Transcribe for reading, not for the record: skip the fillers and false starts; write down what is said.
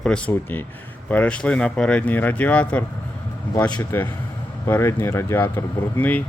Присутній. Перейшли на передній радіатор. Бачите, передній радіатор брудний.